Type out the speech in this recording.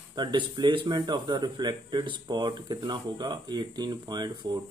तो displacement of the reflected spot कितना होगा? 18.42।